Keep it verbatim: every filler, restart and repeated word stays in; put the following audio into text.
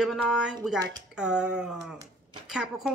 Gemini. We got uh, Capricorn.